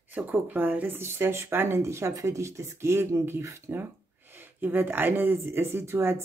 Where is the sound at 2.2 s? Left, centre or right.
Right.